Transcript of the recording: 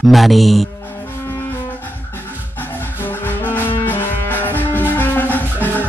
Money.